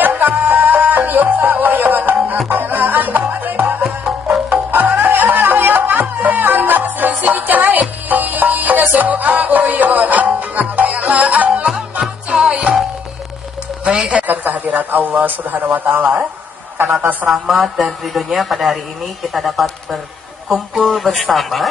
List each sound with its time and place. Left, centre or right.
0.0 s music: right
12.3 s music: right
13.8 s a sound: right
14.2 s a man's voice: right
17.3 s a woman's voice: centre